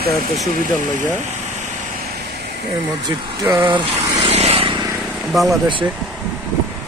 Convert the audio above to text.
যাতায়াতের সুবিধার লাগে। এই মসজিদটার বাংলাদেশে।